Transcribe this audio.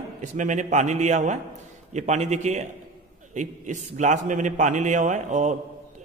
इसमें मैंने पानी लिया हुआ है। ये पानी देखिए, इस ग्लास में मैंने पानी लिया हुआ है और।